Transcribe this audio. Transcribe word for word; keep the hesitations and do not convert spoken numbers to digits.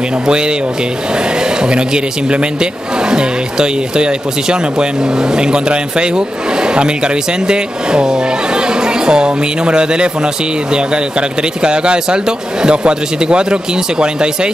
Que no puede o que, o que no quiere simplemente. Eh, estoy, estoy a disposición, me pueden encontrar en Facebook, Amílcar Vicente, o, o mi número de teléfono, sí, de acá, característica de acá de Salto, dos cuatro siete cuatro, quince cuarenta y seis.